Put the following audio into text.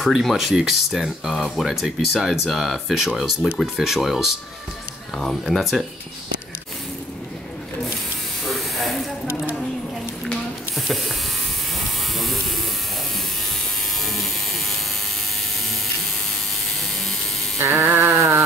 Pretty much the extent of what I take besides fish oils, liquid fish oils, and that's it.